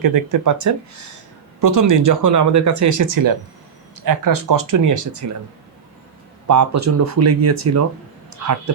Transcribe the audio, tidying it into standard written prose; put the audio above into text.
দেখতে পাচ্ছেন। প্রথম দিন যখন আমাদের কাছে এসেছিলেন, একরাশ কষ্ট নিয়ে এসেছিলেন, পা প্রচণ্ড ফুলে গিয়েছিল, হাঁটতে